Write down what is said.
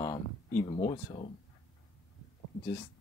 Even more so, just